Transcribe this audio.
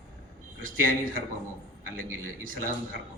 ക്രിസ്ത്യാനി ധർമ്മമോ അല്ലെങ്കിൽ ഇസ്ലാം ധർമ്മമോ.